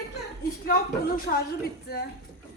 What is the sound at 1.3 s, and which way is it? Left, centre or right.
Speech, left.